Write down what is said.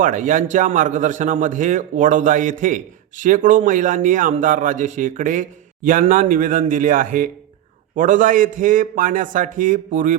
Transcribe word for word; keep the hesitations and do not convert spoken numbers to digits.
यांच्या मार्गदर्शनामध्ये वडोदा येथे शेकडो महिलांनी आमदार राजेश एकडे यांना निवेदन दिले आहे. वडोदा येथे पाण्यासाठी पूर्वी.